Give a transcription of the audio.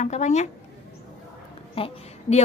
các bác nhé. Đấy. Điều.